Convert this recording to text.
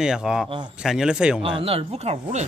也好，骗你的费用的。啊，那是不靠谱的。